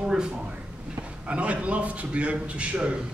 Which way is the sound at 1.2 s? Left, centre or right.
Right.